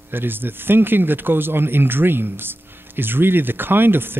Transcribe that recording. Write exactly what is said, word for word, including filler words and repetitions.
That is, the thinking that goes on in dreams is really the kind of